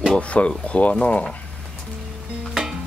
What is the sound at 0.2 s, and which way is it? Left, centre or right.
Speech, left.